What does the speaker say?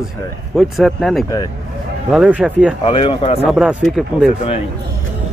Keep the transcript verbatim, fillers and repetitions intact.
É. oito sete, né, nego? É. Valeu, chefia. Valeu, meu coração. Um abraço, fica com Deus. Também.